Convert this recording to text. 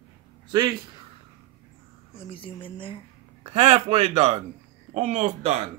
See? Let me zoom in there. Halfway done. Almost done.